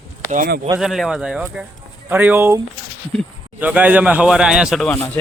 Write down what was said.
તો અમે ભોજન લેવા જાય. ઓકે, હરિઓમ. તો ગાઈઝ, અમે સવારે અહીંયા ચડવાના છે.